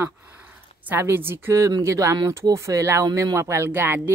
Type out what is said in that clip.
Sa vle di ke m gen dwa montre w fèy la, ou menm w ap pral gade.